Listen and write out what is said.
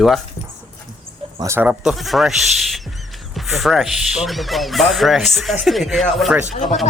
Di ba? Masarap to. Fresh. Fresh. Fresh. Kaya wala Fresh.